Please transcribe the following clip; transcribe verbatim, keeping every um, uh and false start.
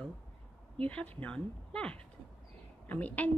You have none left. And we end.